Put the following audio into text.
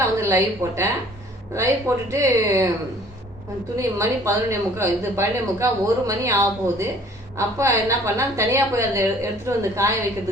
வந்து லைவ் போட்டேன். லைவ் போட்டுட்டு துணி மணி 11:45, இது 12:45, 1 மணி ஆக போகுது. அப்போ என்ன பண்ணேன், தனியாக போய் அதை எடுத்துகிட்டு வந்து காய வைக்கிறதுக்கு.